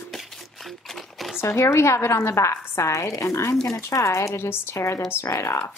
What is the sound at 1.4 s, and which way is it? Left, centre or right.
Speech, left.